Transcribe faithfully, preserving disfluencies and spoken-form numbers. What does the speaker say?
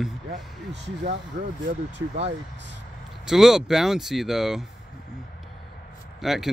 Yeah, she's outgrown the other two bikes. It's a little bouncy though. That can.